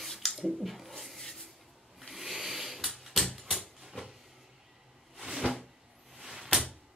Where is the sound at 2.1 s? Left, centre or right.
Centre.